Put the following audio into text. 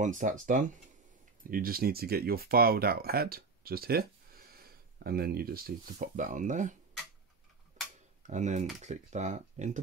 Once that's done, you just need to get your filed out head just here, and then you just need to pop that on there and then click that into